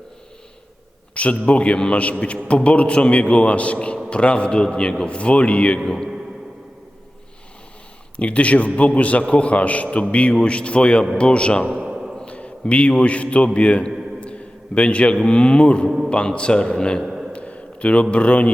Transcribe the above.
Przed Bogiem masz być poborcą Jego łaski, prawdy od Niego, woli Jego. I gdy się w Bogu zakochasz, to miłość Twoja Boża, miłość w Tobie będzie jak mur pancerny, który obroni.